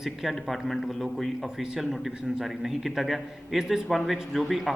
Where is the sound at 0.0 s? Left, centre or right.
Centre.